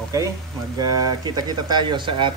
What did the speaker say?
Okay, magkita-kita tayo sa